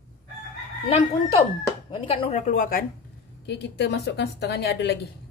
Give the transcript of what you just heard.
6 kuntum. Ni Kak Noh dah keluarkan. Okey, kita masukkan setengah ni ada lagi.